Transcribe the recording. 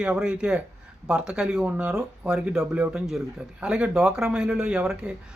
ఎవరైతే భర్త కలిగి ఉన్నారో వారికి డబ్బులు ఇవ్వటం జరుగుతుంది. అలాగే డ్వాక్రా మహిళలు ఎవరికి